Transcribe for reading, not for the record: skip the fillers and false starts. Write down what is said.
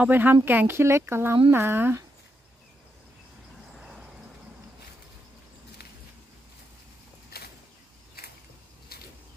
เอาไปทำแก๋งขี้เหล็กก็ลำนะ